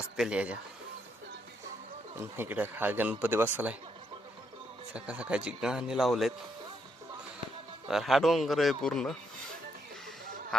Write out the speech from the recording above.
असतील याच्या. आणि इकडे हा गणपती बसलाय. सकाळ सकाळची गाणी लावलेत. तर हा डोंगर आहे पूर्ण. हा.